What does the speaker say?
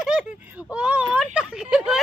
ও ওর তাকে।